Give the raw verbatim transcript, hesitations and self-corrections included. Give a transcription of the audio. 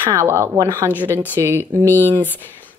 Power one hundred and two means